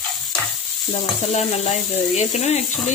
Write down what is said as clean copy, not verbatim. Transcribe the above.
இந்த மசாலா நல்லா இது ஏற்கனவே ஆக்சுவலி.